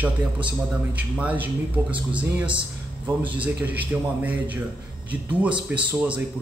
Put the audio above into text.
Já tem aproximadamente mais de 1.000 e poucas cozinhas. Vamos dizer que a gente tem uma média de duas pessoas aí por